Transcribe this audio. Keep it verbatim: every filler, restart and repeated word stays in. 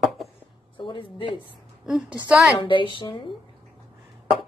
So what is this? Mm, the sun. Foundation.